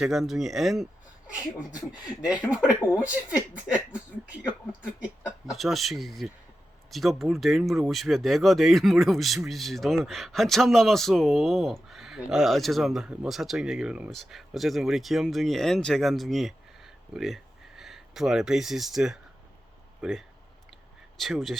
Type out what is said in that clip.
재간둥이 N. 귀염둥이. 내일 모레 50인데 무슨 귀염둥이야. 이 자식 이게 네가 뭘 내일 모레 50이야. 내가 내일 모레 50이지. 너는 한참 남았어. 죄송합니다. 뭐 사적인 얘기를 너무 했어. 어쨌든 우리 귀염둥이 N 재간둥이 우리 부활의 베이시스트 우리 최우재.